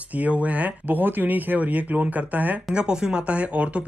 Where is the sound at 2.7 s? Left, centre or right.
Centre.